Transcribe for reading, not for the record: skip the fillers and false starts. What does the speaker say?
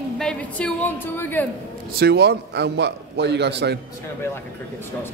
Maybe 2-1 to Wigan. 2-1, and what are you guys saying? It's going to be like a cricket score. It's